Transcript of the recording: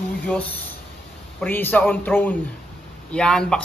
Studios. Prisa on Throne. I-unbox.